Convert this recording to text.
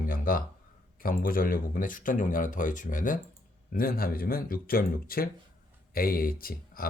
용량과 경보전류 부분의 축전 용량을 더해주면은 는 하면 6.67 AH.